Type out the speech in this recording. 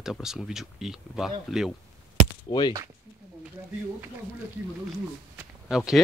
Até o próximo vídeo e valeu. Oi. Puta, mano, gravei outro bagulho aqui, mano, eu juro. É o quê?